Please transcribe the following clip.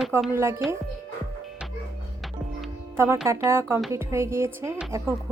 কম লাগে। তো আমার কাটা কমপ্লিট হয়ে গিয়েছে। এখন।